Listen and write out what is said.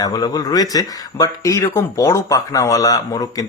Available রয়েছে, but এইরকম বড় পাখনাওয়ালা মোরগ কিন্তু।